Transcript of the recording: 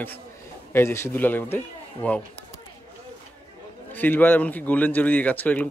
এই যে সিঁদুর লালের মধ্যে, ওয়াও, সিলভার এমনকি গোল্ডেন জরি দিয়ে কাজ করে, এগুলো।